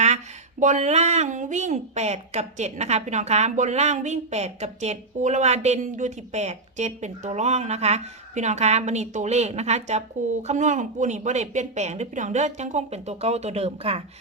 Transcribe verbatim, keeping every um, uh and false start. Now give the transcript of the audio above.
บนล่างวิ่ง แปด กับ เจ็ด นะคะ พี่น้องคะบนล่างวิ่ง แปด กับ เจ็ด ปูละวาเด่นอยู่ที่ แปด เจ็ด เป็นตัวร่องนะคะ พี่น้องคะบันนี้ตัวเลขนะคะ จับคู่คำนวณของปูนี่บ่ได้เปลี่ยนแปลงเด้อพี่น้องเด้อจังคงเป็นตัวเก่าตัวเดิมค่ะ